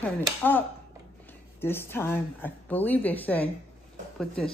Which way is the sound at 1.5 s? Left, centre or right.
Centre.